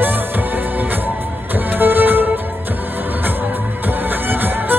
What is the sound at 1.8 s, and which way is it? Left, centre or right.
Music, right.